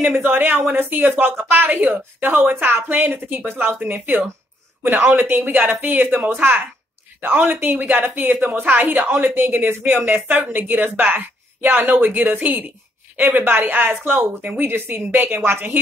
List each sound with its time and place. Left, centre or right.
0.1 s a woman's voice: right